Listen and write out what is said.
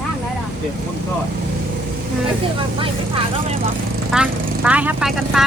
เก็บคนทอด ไปซื้อมาไม่ไปฝากเราไหมบอก ไปไปครับไปกันไป